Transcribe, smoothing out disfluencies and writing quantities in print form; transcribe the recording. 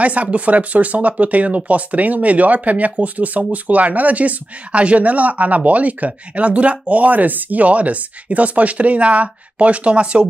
Mais rápido for a absorção da proteína no pós-treino, melhor para a minha construção muscular. Nada disso. A janela anabólica, ela dura horas e horas. Então você pode treinar, pode tomar seu